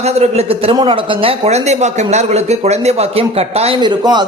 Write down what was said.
ஆகாதவர்களுக்கு திருமணம் நடக்குங்க. குழந்தை பாக்கியம் இல்லாதவர்களுக்கு குழந்தை பாக்கியம் கட்டாயம் இருக்கும்.